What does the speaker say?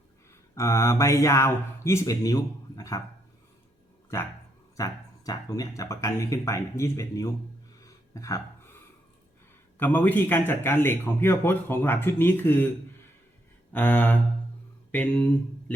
ใบยาว 21 นิ้วนะครับ จากตรงนี้จากประกันนี้ขึ้นไป 21 นิ้ว นะครับ กรรมวิธีการจัดการเหล็กของพี่ประพจน์ของดาบชุดนี้คือ เป็น